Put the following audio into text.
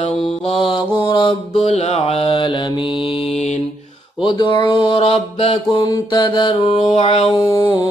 الله رب العالمين. ادعوا ربكم تضرعا.